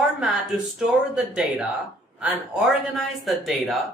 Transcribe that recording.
Format to store the data and organize the data.